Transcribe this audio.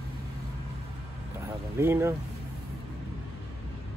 Jabalina.